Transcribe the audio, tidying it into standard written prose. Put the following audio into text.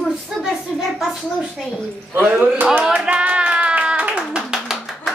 Супер-супер послушный. Ой, ура! Ура!